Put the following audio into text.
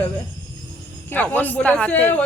কি অবস্থা হাতে।